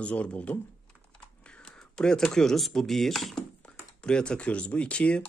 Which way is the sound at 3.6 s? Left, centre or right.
Left.